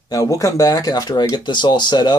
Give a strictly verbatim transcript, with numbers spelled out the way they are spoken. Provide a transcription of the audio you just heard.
Now we'll come back after I get this all set up.